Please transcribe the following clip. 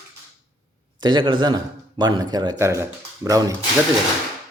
त्याच्याकडे जा ना भांडणं करायला. ब्राउनी, जा त्याच्याकडे.